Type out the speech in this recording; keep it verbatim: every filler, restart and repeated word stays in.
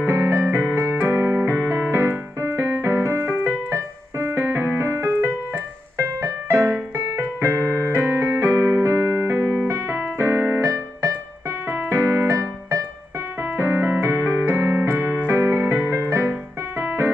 (no speech)